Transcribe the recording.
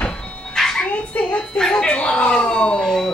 Dance, dance, dance. Whoa.